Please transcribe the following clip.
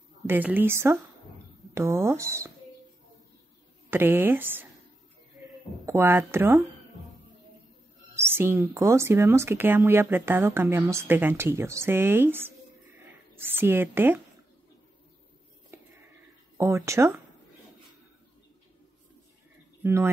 Deslizo, 2, 3, 4, 5. Si vemos que queda muy apretado, cambiamos de ganchillo. 6, 7, 8, 9.